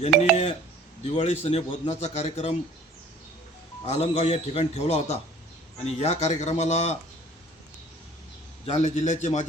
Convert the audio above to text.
यांनी दिवाळी स्नेहभोजनाचा कार्यक्रम आलमगाव या ठिकाणी ठेवला होता आणि या कार्यक्रमाला जालना जिल्ह्याचे माजी.